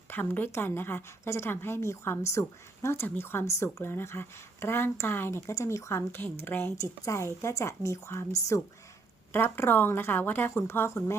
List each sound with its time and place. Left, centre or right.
0.1 s speech: left
7.0 s a woman's voice: left
9.3 s a woman's voice: left